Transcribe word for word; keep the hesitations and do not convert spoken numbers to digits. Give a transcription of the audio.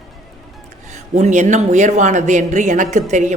உன் எண்ணம் உயர்வானது என்று எனக்கு தெரியும்.